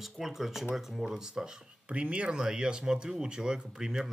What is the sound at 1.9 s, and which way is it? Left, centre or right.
Speech, right.